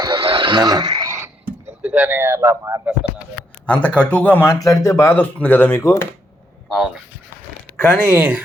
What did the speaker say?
నాన్న. ఎందుకని అలా మాట్లాడుతున్నారు? అంత కటువుగా మాట్లాడితే బాధ వస్తుంది కదా మీకు. అవును. కానీ.